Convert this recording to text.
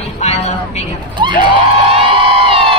Isla Bingham.